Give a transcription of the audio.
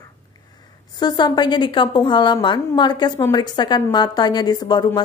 Sesampainya di kampung halaman, Marquez memeriksakan matanya di sebuah rumah